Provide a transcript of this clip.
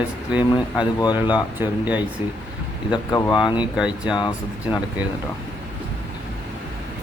Ice cream, അതുപോലുള്ള ചെറിയ ice, ഇതൊക്കെ വാങ്ങി കഴിച്ച് ആസ്വദിച്ച് നടക്കുകയായിരുന്നു കേട്ടോ.